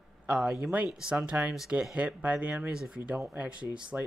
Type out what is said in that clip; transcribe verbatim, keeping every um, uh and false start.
Uh, you might sometimes get hit by the enemies if you don't actually slightly.